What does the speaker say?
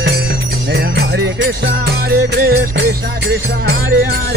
Hare Krishna, Hare Krishna, Krishna Krishna, Hare Hare.